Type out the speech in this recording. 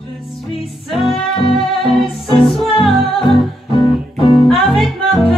Je suis seule ce soir avec ma.